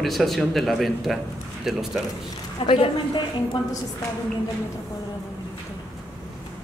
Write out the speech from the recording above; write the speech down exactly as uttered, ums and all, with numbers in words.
De la venta de los terrenos. Actualmente, ¿en cuánto se está vendiendo el metro cuadrado, director?